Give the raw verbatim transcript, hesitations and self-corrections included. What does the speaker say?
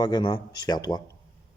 Uwagę na światła.